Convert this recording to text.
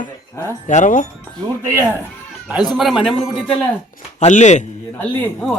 ಯಾರವ? ಇವ್ರದಯ್ಯ ಅಲ್ಲಿ ಸುಮಾರು ಮನೆ ಮುಂದೆ ಬಿಟ್ಟಿತ್ತಲ್ಲ. ಅಲ್ಲಿ. ಅಲ್ಲಿ.